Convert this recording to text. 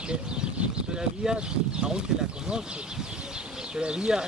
Que todavía aún se la conoce. Todavía.